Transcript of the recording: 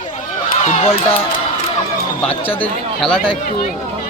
ফুটবলটা বাচ্চাদের খেলাটা একটু।